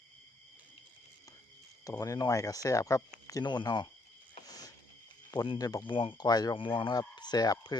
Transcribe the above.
ตัวน้อยๆก็แซ่บครับจีนูนเฮา ปนใส่บักม่วงก้อยบักม่วงนะครับแซ่บคือ